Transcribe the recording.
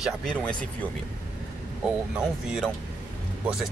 Já viram esse filme ou não viram, vocês